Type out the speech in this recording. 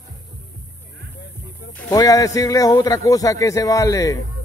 Voy a decirles otra cosa que se vale.